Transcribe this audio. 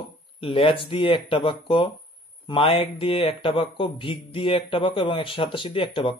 লেজ দিয়ে একটা বাক্য, মায়েক দিয়ে একটা বাক্য, ভিক দিয়ে একটা বাক্য এবং 187 দিয়ে একটা বাক্য।